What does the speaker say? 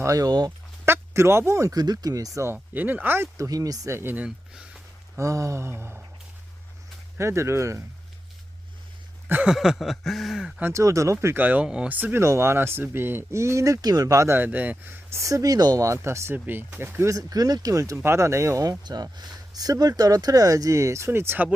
봐요. 딱 들어와 보면 그 느낌이 있어. 얘는 아직도 힘이 세. 얘는 헤드를 한쪽을 더 높일까요? 습이 너무 많아. 습이. 이 느낌을 받아야 돼. 습이 너무 많다. 습이. 그 느낌을 좀 받아내요. 자, 습을 떨어뜨려야지 순이.